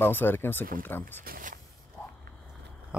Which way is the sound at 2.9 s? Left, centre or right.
Centre.